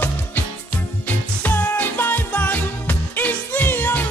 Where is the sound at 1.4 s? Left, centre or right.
Left.